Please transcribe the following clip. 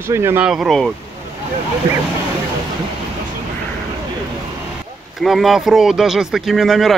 Машине на оффроуд. К нам на оффроуд даже с такими номерами.